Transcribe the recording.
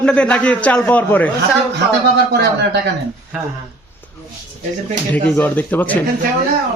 আপনাদের নাকি চাল পাওয়ার পরে? হাতে পাবার পরে আপনারা টাকা নেন। হ্যাঁ হ্যাঁ, এই যে ঢেকি ঘর দেখতে পাচ্ছেন?